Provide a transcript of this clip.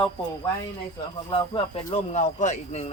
เราปลูกไว้ในสวนของเราเพื่อเป็นร่มเงาก็อีกหนึ่ง